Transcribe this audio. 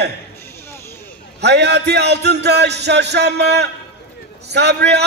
Hayati Altıntaş Çarşamba, Sabri.